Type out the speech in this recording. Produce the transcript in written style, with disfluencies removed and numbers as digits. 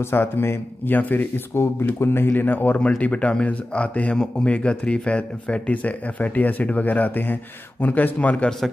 साथ में, या फिर इसको बिल्कुल नहीं लेना। और मल्टीविटामिन आते हैं, omega 3 fatty acid वगैरह आते हैं, उनका इस्तेमाल कर सकते।